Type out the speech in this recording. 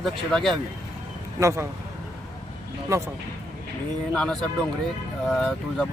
दक्षता घ्यावी. नाव सांगा, नाव सांगा. मी नानासाहेब डोंगरे, तुळजापूर.